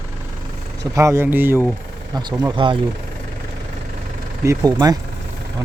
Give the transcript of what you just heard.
สภาพยังดีอยู่นะสมราคาอยู่ มีผุไหม?